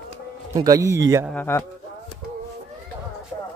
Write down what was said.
गैया।